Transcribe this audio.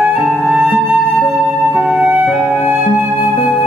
(no speech)